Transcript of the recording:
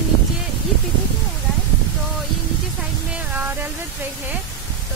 नीचे ये पीछे से होगा, तो ये नीचे साइड में रेलवे ट्रैक है। तो।